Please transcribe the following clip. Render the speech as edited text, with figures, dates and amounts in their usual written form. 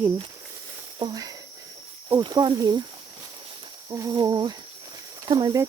หิน โอ้ย โอ้ยก้อนหิน โอ้โห ทำไมแม่